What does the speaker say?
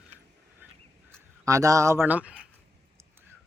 അതാവണം.